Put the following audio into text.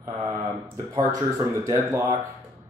Departure from the deadlock.